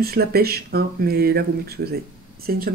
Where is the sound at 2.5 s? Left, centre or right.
Right.